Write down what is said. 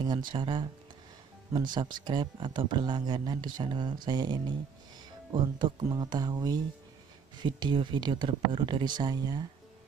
Dengan cara mensubscribe atau berlangganan di channel saya ini untuk mengetahui video-video terbaru dari saya.